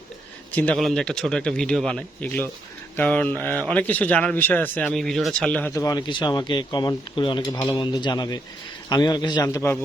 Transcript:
চিন্তা করলাম যে একটা ছোটো একটা ভিডিও বানাই এগুলো, কারণ অনেক কিছু জানার বিষয় আছে। আমি ভিডিওটা ছাড়লে হয়তো বা অনেক কিছু আমাকে কমেন্ট করে অনেকে ভালো মন্দ জানাবে, আমি অনেক কিছু জানতে পারবো।